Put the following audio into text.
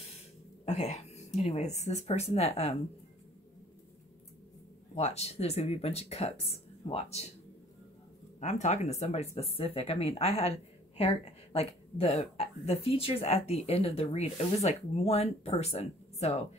Okay. Anyways, this person that, watch, there's going to be a bunch of cups. Watch. I'm talking to somebody specific. I mean, I had hair, like the features at the end of the read, it was like one person. So